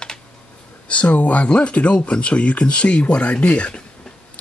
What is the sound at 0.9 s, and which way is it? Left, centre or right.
Speech, left.